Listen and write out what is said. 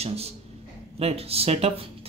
Right, set of.